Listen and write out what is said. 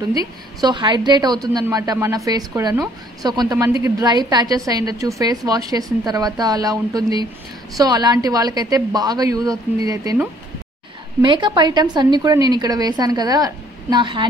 So hydrate అవుతుందన్నమాట మన face కూడాను. సో కొంతమందికి డ్రై ప్యాచెస్ అయ్యుండొచ్చు, ఫేస్ వాష్ చేసిన తర్వాత అలా ఉంటుంది. సో అలాంటి వాళ్ళకైతే బాగా యూజ్ అవుతుంది ఇదైతేను. మేకప్ ఐటమ్స్ అన్నీ కూడా నేను ఇక్కడ వేశాను కదా, నా హ్యాండ్.